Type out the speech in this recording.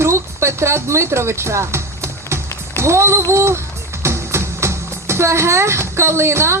Петра Дмитровича, голову ФГ «Калина».